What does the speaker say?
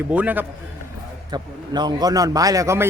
บูรณ์นะครับ ครับน้องก็นอนบายแล้วก็ไม่